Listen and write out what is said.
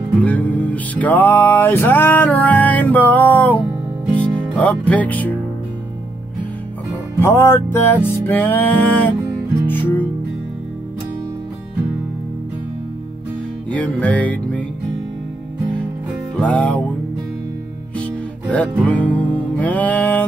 Blue skies and rainbows, a picture of a heart that's been true. You made me the flowers that bloom in